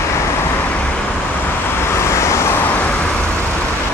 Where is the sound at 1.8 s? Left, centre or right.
Left.